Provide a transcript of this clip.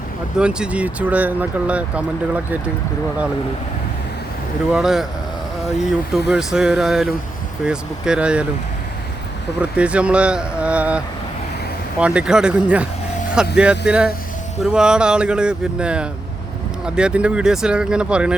അധ്വാനിച്ച് ജീവിച്ചൂടെ എന്നൊക്കെയുള്ള കമൻറ്റുകളൊക്കെ ആയിട്ട് ഒരുപാട് ആളുകൾ, ഒരുപാട് ഈ യൂട്യൂബേഴ്സുകാരായാലും ഫേസ്ബുക്കുകാരായാലും, ഇപ്പോൾ പ്രത്യേകിച്ച് നമ്മളെ പാണ്ടിക്കാട് കുഞ്ഞ, അദ്ദേഹത്തിനെ ഒരുപാട് ആളുകൾ പിന്നെ അദ്ദേഹത്തിന്റെ വീഡിയോസിലൊക്കെ ഇങ്ങനെ പറയണ.